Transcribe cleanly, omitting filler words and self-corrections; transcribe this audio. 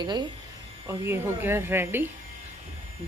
और ये हो गया रेडी।